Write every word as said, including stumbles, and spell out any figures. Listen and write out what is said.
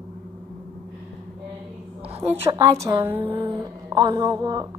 Future item on Roblox.